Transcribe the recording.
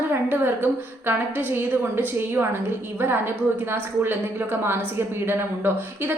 രണ്ടുപേർക്കും കണക്ട് ചെയ്തുകൊണ്ട് ചെയ്യുവാണെങ്കിൽ ഇവരനുഭവിക്കുന്ന ആ സ്കൂളിൽ എന്തെങ്കിലുമൊക്കെ മാനസിക പീഡനമുണ്ടോ, ഇതൊക്കെ.